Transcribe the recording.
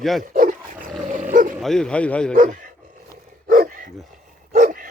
Gel. Hayır, hayır, hayır, hayır. Gel. Gel.